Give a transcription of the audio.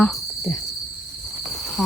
จ้ะ